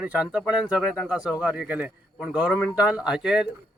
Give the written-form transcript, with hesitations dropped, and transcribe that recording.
शांतपणान सगळें तांकां सहकार्य केलें, पूण गव्हर्मेंटान हाचेर.